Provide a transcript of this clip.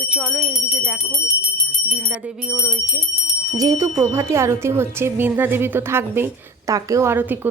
তো চলো এইদিকে দেখো বৃন্দা দেবীও রয়েছে। যেহেতু প্রভাতী আরতি হচ্ছে, বৃন্দা দেবী তো থাকবেই, তাকেও আরতি।